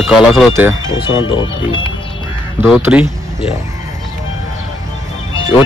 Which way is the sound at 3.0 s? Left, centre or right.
Centre.